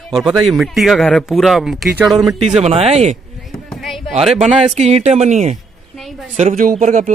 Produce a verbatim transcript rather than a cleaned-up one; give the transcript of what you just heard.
और पता है ये मिट्टी का घर है, पूरा कीचड़ और मिट्टी से बनाया है ये। अरे बना, इसकी ईंटें बनी है, सिर्फ जो ऊपर का।